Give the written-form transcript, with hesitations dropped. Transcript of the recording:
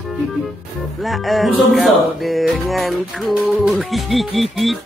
Lah Bursa, bursa. Engkau denganku.